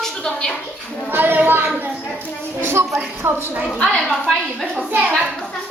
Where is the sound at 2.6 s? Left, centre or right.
Right.